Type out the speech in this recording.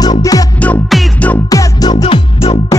(no speech)